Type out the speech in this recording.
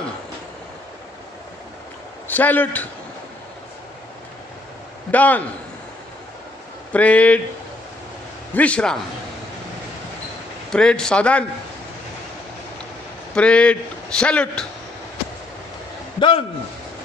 Salute. Done. Parade विश्राम। Parade सावधान। Parade salute. Done.